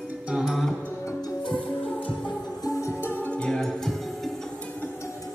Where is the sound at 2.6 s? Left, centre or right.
Left.